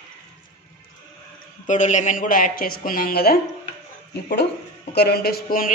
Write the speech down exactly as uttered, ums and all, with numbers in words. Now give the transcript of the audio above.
ఇప్పుడు లెమన్ కూడా యాడ్ చేసుకున్నాం కదా. ఇప్పుడు ఒక రెండు స్పూన్ల.